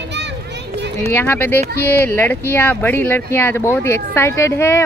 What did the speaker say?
यहाँ पे देखिए लड़कियाँ, बड़ी लड़कियाँ आज बहुत ही एक्साइटेड है।